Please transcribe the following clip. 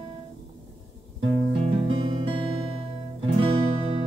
(no speech)